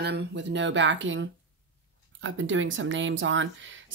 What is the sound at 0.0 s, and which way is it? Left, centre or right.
Speech, right.